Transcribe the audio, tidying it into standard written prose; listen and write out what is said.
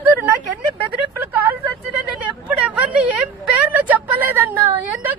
నాకు ఎన్ని బెదిరింపులు కాల్స్ వచ్చినా నేను ఎప్పుడు ఎవరిని ఏం పేర్లు చెప్పలేదన్నా. ఎందుకు?